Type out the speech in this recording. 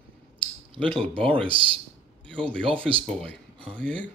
Little Boris, you're the office boy, are you?